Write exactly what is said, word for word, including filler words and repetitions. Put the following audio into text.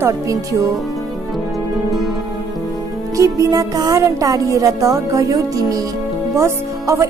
तडपिन्थ्यो। कि बिना कारण टाढिएर त गयौ तिमी, बस अब।